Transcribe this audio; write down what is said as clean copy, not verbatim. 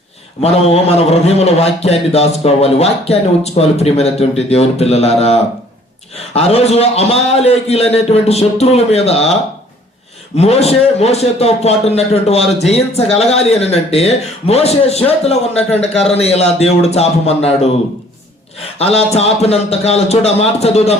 మనము మన హృదయంలో వాక్యాన్ని దాచుకోవాలి, వాక్యాన్ని ఉంచుకోవాలి. ప్రియమైనటువంటి దేవుని పిల్లలారా, ఆ రోజు అమాలేకీయులు అనేటువంటి శత్రువుల మీద మోషేతో పాటు ఉన్నటువంటి వారు జయించగలగాలి అని అంటే మోషే చేతిలో ఉన్నటువంటి కర్రని ఇలా దేవుడు చాపమన్నాడు. అలా చాపినంత కాలం చూడ, మాట చదువుదాం.